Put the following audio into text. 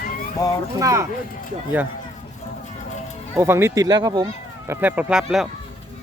บอข้างหน้า อย่า โอ้ฝั่งนี้ติดแล้วครับผมประแพรบประพลับแล้ว